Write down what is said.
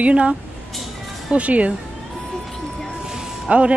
You know who she is? Oh,